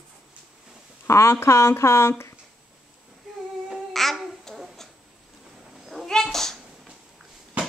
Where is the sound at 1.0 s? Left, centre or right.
Left.